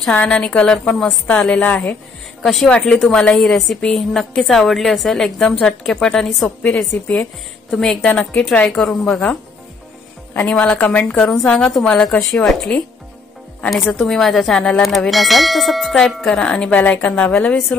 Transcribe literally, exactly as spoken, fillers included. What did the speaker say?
छान आणि कलर पण मस्त आलेला आहे. कशी वाटली तुम्हाला ही रेसिपी? नक्कीच आवडली असेल. एकदम झटकेपट आणि सोपी रेसिपी आहे. तुम्ही एकदा नक्की ट्राय करून बघा आणि मला कमेंट करून सांगा तुम्हाला कशी वाटली. आणि जर तुम्ही माझ्या चॅनलला नवीन असाल तर सबस्क्राईब करा आणि बेल आयकॉन दाबायला विसरू.